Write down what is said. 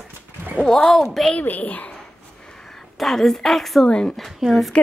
Whoa, baby. That is excellent. Yeah, let's get